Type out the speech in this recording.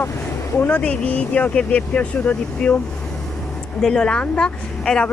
Uno dei video che vi è piaciuto di più dell'Olanda era